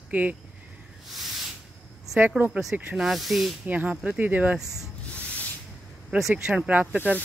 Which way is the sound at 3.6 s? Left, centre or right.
Right.